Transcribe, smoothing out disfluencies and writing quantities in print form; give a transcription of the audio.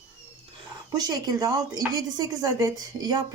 Bu şekilde 7-8 adet.